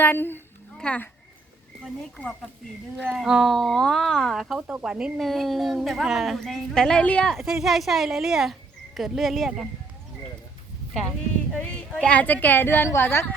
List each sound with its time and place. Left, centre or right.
0.0 s a woman's voice: left
0.8 s speech: centre
3.1 s speech: centre
5.2 s speech: centre
7.3 s speech: centre
11.5 s a woman's voice: centre